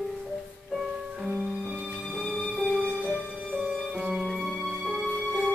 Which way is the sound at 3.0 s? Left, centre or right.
Centre.